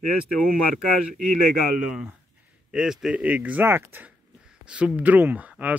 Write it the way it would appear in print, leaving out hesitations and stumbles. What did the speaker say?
Este un marcaj ilegal. Este exact sub drum.